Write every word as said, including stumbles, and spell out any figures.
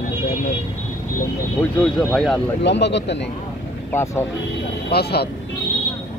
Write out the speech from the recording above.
আপনার লম্বা হইছে হইছে ভাই, আল্লাহ। লম্বা কত নেই? পাঁচ হাত। পাঁচ হাত।